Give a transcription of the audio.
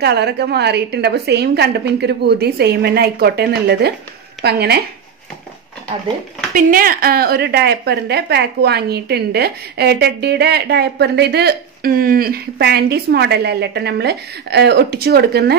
കളറൊക്കെ മാറിയിട്ടുണ്ട്. അപ്പോൾ സെയിം കണ്ടപ്പോൾ എനിക്കൊരു പൂതി സെയിം തന്നെ ആയിക്കോട്ടെ എന്നുള്ളത്. അപ്പം അങ്ങനെ അത്. പിന്നെ ഒരു ഡയപ്പറിന്റെ പാക്ക് വാങ്ങിയിട്ടുണ്ട്. ടെഡിയുടെ ഡയപ്പറിന്റെ ഇത് പാൻറ്റീസ് മോഡലല്ല കേട്ടോ, നമ്മൾ ഒട്ടിച്ചു കൊടുക്കുന്ന.